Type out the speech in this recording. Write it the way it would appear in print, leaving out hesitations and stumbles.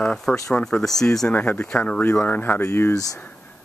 First one for the season. I had to kind of relearn how to use